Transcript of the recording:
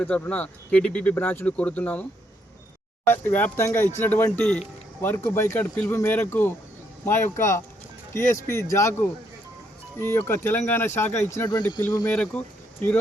తరఫున KTPP branch నుండి కోరుతున్నాము. వ్యాప్తంగా ఇచ్చినటువంటి వర్క్ బైకాట్ పిలుపు మేరకు మా యొక్క టీఎస్పీ జాకు ఈ యొక్క తెలంగాణ శాఖ ఇచ్చినటువంటి పిలుపు మేరకు.